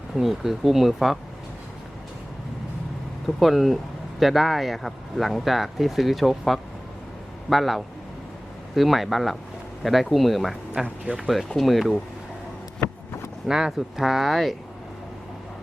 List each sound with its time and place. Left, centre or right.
0.2 s speech: centre
3.2 s speech: centre
11.0 s speech: centre
11.3 s speech: centre
13.5 s speech: centre